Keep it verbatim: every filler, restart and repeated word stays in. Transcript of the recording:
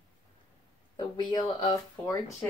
The Wheel of Fortune.